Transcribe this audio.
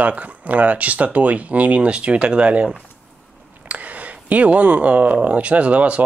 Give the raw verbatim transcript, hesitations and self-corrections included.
так, чистотой, невинностью и так далее. И он э, начинает задаваться